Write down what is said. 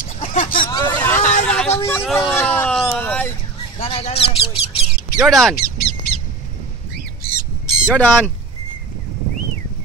Ay, nabawi na! Dana, dana. Jordan. Jordan.